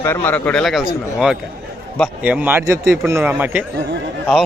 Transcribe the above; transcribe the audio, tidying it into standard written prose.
మరొకటిలా కలుసుకుందాం. ఓకే. బా, ఏం మాట చెప్తే ఇప్పుడు నువ్వు అమ్మకి.